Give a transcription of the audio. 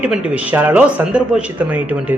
ఇటువంటి విషయాలలో సందర్భోచితమైనటువంటి